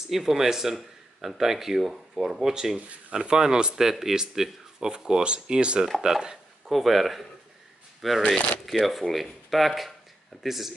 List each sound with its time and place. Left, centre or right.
0.1 s speech: centre
6.7 s speech: centre